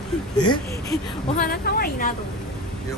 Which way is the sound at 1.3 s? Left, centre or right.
Left.